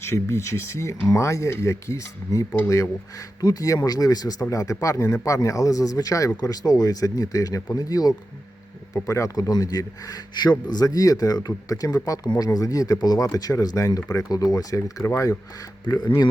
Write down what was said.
Чи B, чи C має якісь дні поливу. Тут є можливість виставляти парні, непарні, але зазвичай використовуються дні тижня, понеділок по порядку до неділі. Щоб задіяти, тут таким випадком можна задіяти, поливати через день, до прикладу. Ось я відкриваю мінус.